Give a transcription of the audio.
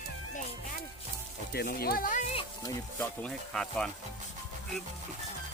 แบ่งกัน โอเคน้องอิว โอ้ร้อนเนี่ย น้องอิวเจาะถุงให้ขาดก่อน